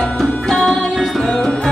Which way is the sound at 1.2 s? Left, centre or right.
Centre.